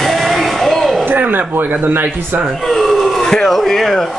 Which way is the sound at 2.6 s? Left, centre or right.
Centre.